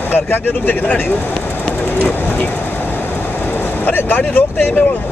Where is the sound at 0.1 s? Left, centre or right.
Left.